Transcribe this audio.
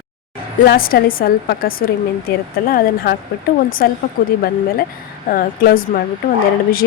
ಲಾಸ್ಟಲ್ಲಿ ಸ್ವಲ್ಪ ಕಸೂರಿ ಮೆಂತಿ ಇರುತ್ತಲ್ಲ, ಅದನ್ನು ಹಾಕಿಬಿಟ್ಟು ಒಂದು ಸ್ವಲ್ಪ ಕುದಿ ಬಂದಮೇಲೆ ಕ್ಲೋಸ್ ಮಾಡಿಬಿಟ್ಟು ಒಂದೆರಡು ವಿಜಿಲ್.